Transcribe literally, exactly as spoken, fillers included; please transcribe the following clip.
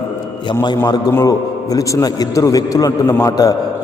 ఎమ్మాయి మార్గంలో వెలుచున్న ఇద్దరు వ్యక్తులు అంటున్న మాట.